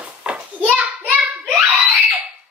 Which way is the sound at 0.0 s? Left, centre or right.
Centre.